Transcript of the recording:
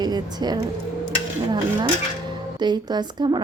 গেছে রান্না। তো এই তো আজকে আমার।